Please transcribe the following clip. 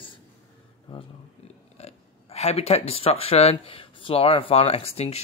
Habitat destruction, flora and fauna extinction.